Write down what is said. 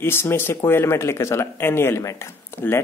इसमें से कोई एलिमेंट लेकर चला, any element, let.